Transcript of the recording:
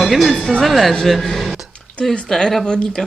Więc to zależy. To jest ta era wodnika.